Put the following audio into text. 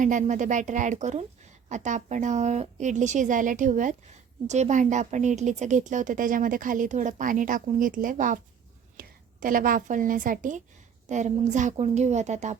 भांड्यांमध्ये batter add करून आता आपण इडली शिजायला ठेवूयात. जे भांडं आपण इडलीचं घेतलं होतं त्याच्यामध्ये खाली थोडं पाणी टाकून घेतलं आहे त्याला वाफलण्यासाठी. तर मग झाकून घेऊयात आता.